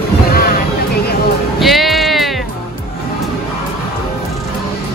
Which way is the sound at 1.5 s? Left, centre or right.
Centre.